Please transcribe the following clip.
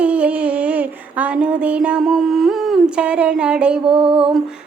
அனுதினமும் சரணடைவோம்.